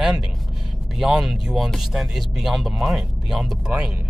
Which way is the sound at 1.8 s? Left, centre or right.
Centre.